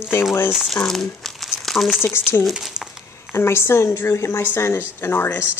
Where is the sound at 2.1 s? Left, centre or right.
Left.